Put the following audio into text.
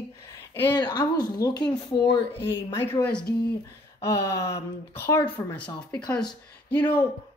And I was looking for a micro SD card for myself because, you know,